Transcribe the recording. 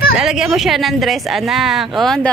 Lalagyan mo siya ng dress, anak. Oh, ang